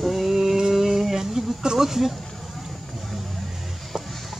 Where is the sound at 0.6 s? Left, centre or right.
Centre.